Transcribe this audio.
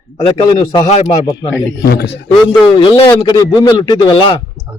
ಅದಕ್ಕೆಲ್ಲ ನೀವು ಸಹಾಯ ಮಾಡ್ಬೇಕು ನನಗೆ. ಒಂದು ಎಲ್ಲೋ ಒಂದ್ ಕಡೆ ಈ ಭೂಮಿಯಲ್ಲಿ ಹುಟ್ಟಿದ್ದೀವಲ್ಲ.